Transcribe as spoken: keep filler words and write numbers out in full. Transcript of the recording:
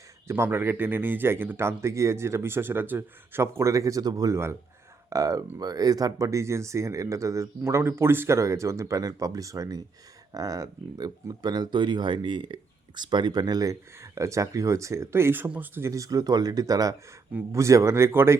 যে মামলাটাকে টেনে নিয়ে যায়, কিন্তু টানতে গিয়ে যেটা বিষয় সেটা হচ্ছে সব করে রেখেছে তো ভুলভাল। এই third party agency তাদের মোটামুটি পরিষ্কার হয়ে গেছে, ওদের প্যানেল পাবলিশ হয়নি, প্যানেল তৈরি হয়নি, এক্সপায়ারি প্যানেলে চাকরি হয়েছে। তো এই সমস্ত জিনিসগুলো তো অলরেডি তারা বুঝে যাবে, মানে রেকর্ডে।